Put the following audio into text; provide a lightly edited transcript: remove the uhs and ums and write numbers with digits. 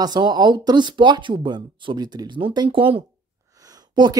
Ao transporte urbano sobre trilhos. Não tem como. Porque